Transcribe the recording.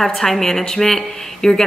Have time management, you're gonna